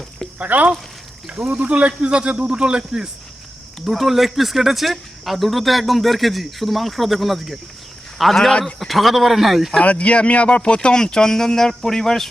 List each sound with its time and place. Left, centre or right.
0.3 s speech: right
3.8 s speech: centre
9.8 s speech: left